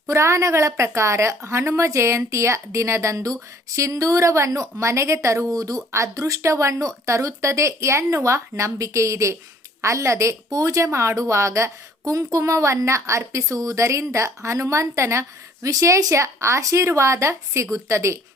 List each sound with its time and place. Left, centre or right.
0.1 s a woman's voice: right